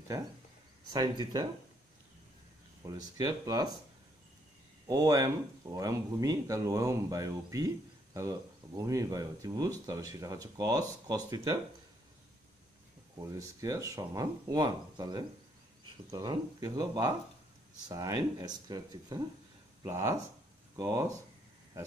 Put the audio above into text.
Theta sine theta whole square plus OM, OM ভূমি, তাহলে OM by OP, তাহলে ভূমি বাই অতিভুজ, তাহলে সেটা হচ্ছে cos theta whole square সমান 1। তাহলে সুতরাং কি হলো বা sine square theta plus cos।